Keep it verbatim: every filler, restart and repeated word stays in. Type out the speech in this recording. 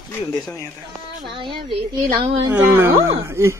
के हुँदैछ यहाँ त? माया प्रीति लाउँछ हो। ए।